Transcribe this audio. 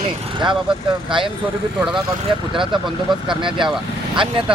याबाबत कायमस्वरूपी तोडगा काढून या कुत्र्याचा बंदोबस्त करण्यात यावा, अन्यथा.